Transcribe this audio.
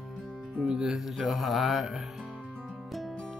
Ooh, this is so hot.